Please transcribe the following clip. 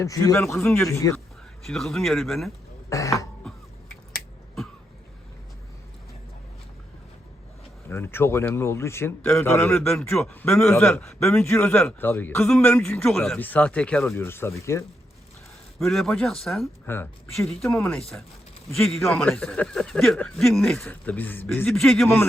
Şimdi benim kızım geliyor şimdi. Şimdi kızım geliyor benim. Yani çok önemli olduğu için. Evet, önemli benim için. Benim özel. Benim için özel. Tabii ki. Kızım benim için çok özel. Biz sahtekar oluyoruz tabii ki. Böyle yapacaksan He. bir şey diyeceğim ama neyse. Bir şey diyeceğim ama neyse. Din neyse. Tabii biz Bir şey diyeceğim ama.